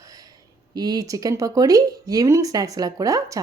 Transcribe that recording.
ఈ chicken pakodi evening స్నాక్స్లా కూడా.